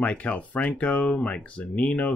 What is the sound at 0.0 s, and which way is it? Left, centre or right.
Speech, left.